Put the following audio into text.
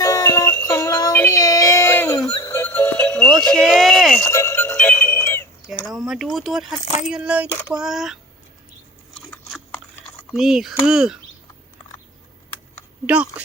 น่ารักของเรานี่เอง โอเค เดี๋ยวเรามาดูตัวถัดไปกันเลยดีกว่า นี่คือ dog.